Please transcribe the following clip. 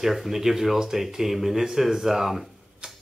Here from the Gibbs Real Estate Team, and this is